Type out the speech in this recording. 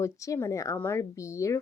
হচ্ছে মানে আমার বিয়ের।